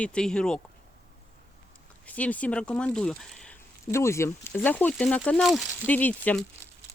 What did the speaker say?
Цей гірок. Всім всім рекомендую. Друзі, заходьте на канал, дивіться.